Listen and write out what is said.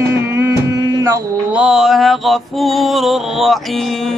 إن الله غفور رحيم.